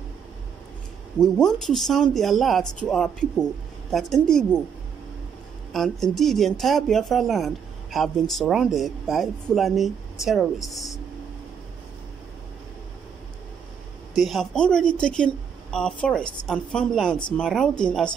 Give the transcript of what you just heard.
We want to sound the alert to our people that Ndigbo and indeed the entire Biafra land have been surrounded by Fulani terrorists. They have already taken our forests and farmlands, marauding as